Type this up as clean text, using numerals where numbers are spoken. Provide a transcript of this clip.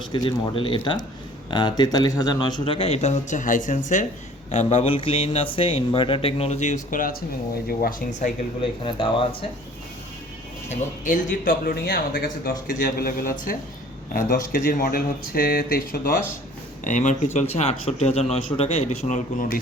কেজির মডেল এটা 43,900 টাকা। এটা হচ্ছে হাইসেন্সের বাবল ক্লিন আছে, inverter technology use করা আছে এবং ওই যে ওয়াশিং সাইকেলগুলো এখানে দেওয়া আছে। এবং এলজির টপ লোডিংয়ে আমাদের কাছে 10 কেজি অ্যাভেলেবেল আছে। 10 কেজির মডেল হচ্ছে 2310, এমআরপি চলছে 68,900 টাকা, এডিশনাল কোনো।